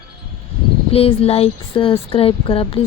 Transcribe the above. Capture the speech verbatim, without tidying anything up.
Please like, subscribe करा please.